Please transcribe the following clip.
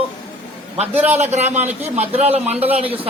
మద్దిరాల గ్రామానికి, మద్దిరాల మండలానికి.